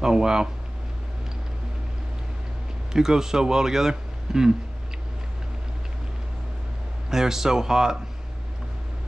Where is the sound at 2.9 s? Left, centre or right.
Centre.